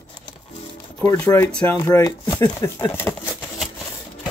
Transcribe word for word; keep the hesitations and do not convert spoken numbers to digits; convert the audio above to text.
Chords right, sounds right.